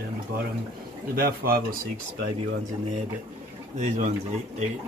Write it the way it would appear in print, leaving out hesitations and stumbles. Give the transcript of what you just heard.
Down the bottom, there's about 5 or 6 baby ones in there, but these ones eat.